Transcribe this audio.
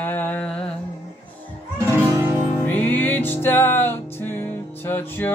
Reached out to touch your